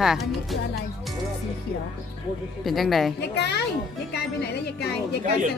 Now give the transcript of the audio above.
ค่ะ อันนี้คืออะไร สีเขียว เป็นจังใด ยายกาย ยายกายไปไหนแล้วยายกาย ยายกาย